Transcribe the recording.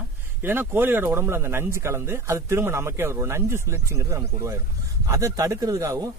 இல்லைன்னா கோழியோட உடம்புல அந்த நஞ்சு கலந்து அது திரும்ப நமக்கே ஒரு நஞ்சு சுழற்சிங்கிறது நமக்கு உருவாயிரும். அதை தடுக்கிறதுக்காகவும்.